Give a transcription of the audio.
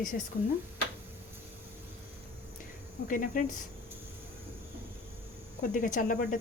తీసేసుకుందాం. ఓకేనా ఫ్రెండ్స్, కొద్దిగా చల్లబడ్డ.